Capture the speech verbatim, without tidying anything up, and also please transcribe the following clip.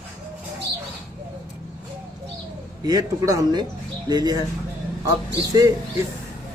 ये टुकड़ा हमने ले लिया है। अब इसे इस।